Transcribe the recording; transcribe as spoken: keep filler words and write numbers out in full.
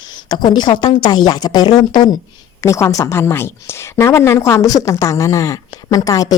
กับคนที่เขาตั้งใจอยากจะไปเริ่มต้นในความสัมพันธ์ใหม่ณวันนั้นความรู้สึกต่างๆ นานา มันกลายเป็น